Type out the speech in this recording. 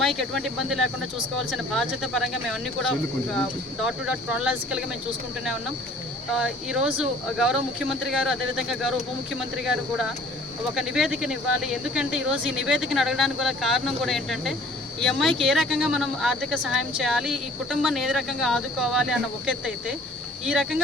అమ్మాయికి ఎటువంటి ఇబ్బంది లేకుండా చూసుకోవాల్సిన బాధ్యత పరంగా మేము అన్ని కూడా dot to dot క్రోనలాజికల్గా మేము చూసుకుంటూనే ఉన్నాం. ఈరోజు గౌరవ ముఖ్యమంత్రి గారు, అదేవిధంగా గౌరవ ఉప ముఖ్యమంత్రి గారు కూడా ఒక నివేదికని ఇవ్వాలి. ఎందుకంటే ఈరోజు ఈ నివేదికను అడగడానికి కూడా కారణం కూడా ఏంటంటే, ఈ అమ్మాయికి ఏ రకంగా మనం ఆర్థిక సహాయం చేయాలి, ఈ కుటుంబాన్ని ఏ రకంగా ఆదుకోవాలి అన్న ఒక ఎత్తు అయితే, ఈ రకంగా.